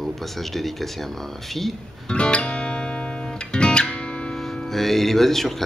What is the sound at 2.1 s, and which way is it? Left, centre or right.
Music, left.